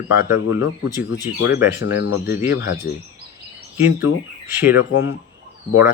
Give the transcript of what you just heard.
পাতাগুলো কুচি কুচি করে বেসনের মধ্যে দিয়ে ভাজে, কিন্তু সেরকম বড়া।